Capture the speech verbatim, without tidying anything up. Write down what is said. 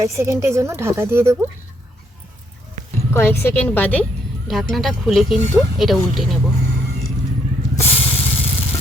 কয়েক সেকেন্ডের জন্য ঢাকা দিয়ে দেবো। কয়েক সেকেন্ড বাদে ঢাকনাটা খুলে কিন্তু এটা উল্টে নেব।